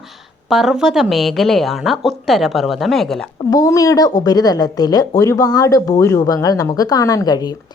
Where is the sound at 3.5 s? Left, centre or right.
Centre.